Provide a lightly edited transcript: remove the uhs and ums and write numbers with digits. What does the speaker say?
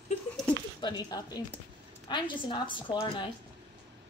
Bunny hopping. I'm just an obstacle, aren't I?